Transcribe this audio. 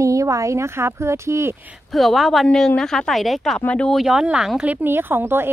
นี้ไว้นะคะ เพื่อที่เผื่อว่าวันหนึ่งนะคะไต่ได้กลับมาดูย้อนหลังคลิปนี้ของตัวเอง